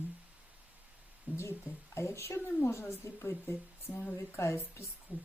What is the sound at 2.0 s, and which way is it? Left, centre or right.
Speech, left.